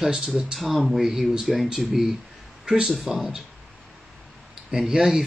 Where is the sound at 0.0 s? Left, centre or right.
Centre.